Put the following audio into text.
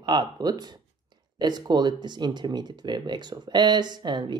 Output. Let's call it this intermediate variable x of s, and we